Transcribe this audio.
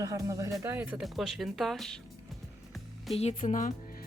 Гарно виглядає, це також вінтаж. Її ціна.